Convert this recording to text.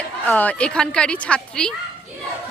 এখানকারই ছাত্রী।